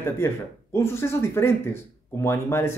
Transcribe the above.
Tierra, con sucesos diferentes, como animales.